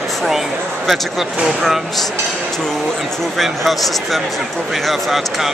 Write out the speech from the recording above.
From vertical programs to improving health systems, improving health outcomes.